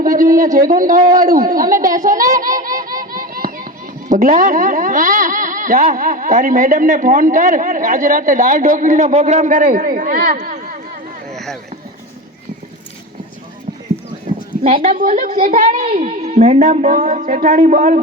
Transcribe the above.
બીજું અહીંયા છે કોણ ખાવા વાળું? તમે બેસો ને. બગલા. હા. જા, તારી મેડમ ને ફોન કર કે આજે રાતે દાળ ઢોકળીનો પ્રોગ્રામ કરે. હા. મેડમ બોલું કે શેઠાણી? મેડમ બોલ, શેઠાણી બોલ.